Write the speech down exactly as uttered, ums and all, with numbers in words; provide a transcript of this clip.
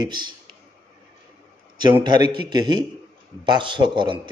ଯେଉଁଠାରେ କି କେହି ବାସ କରନ୍ତି।